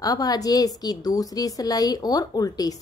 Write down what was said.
अब आ जाइए इसकी दूसरी सिलाई और उल्टी।